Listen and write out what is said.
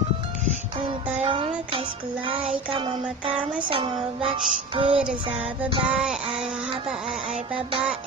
Nung tayo na kay eskwela, ika mama kama sa maba, Buda sa babae, ay haba ay baba.